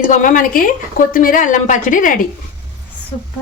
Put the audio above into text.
ఇదిగోమ్మ మనకి కొత్తిమీర అల్లం పచ్చడి రెడీ. సూపర్.